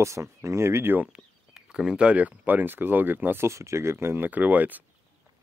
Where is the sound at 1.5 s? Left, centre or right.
Centre; by 3.5 s right.